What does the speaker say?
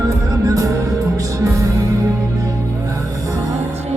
않으면 혹시.